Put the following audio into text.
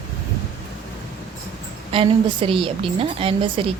Anniversary அப்படின்னா anniversary.